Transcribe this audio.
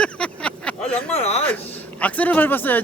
아, 양말, 아, 씨. 악셀을 밟았어야지.